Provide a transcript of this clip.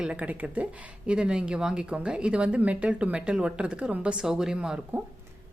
கிடைக்கிறது. இதை நீங்கள் வாங்கிக்கோங்க. இது வந்து metal to metal ஒட்டுறதுக்கு ரொம்ப சௌகரியமாக இருக்கும்.